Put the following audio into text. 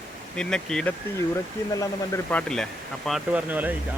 നിന്നെ കിടത്തി ഉറക്കി എന്നെല്ലാം പറഞ്ഞൊരു പാട്ടില്ലേ, ആ പാട്ട് പറഞ്ഞ പോലെ ഈ